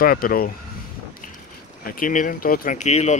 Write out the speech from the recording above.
Pero aquí miren, todo tranquilo.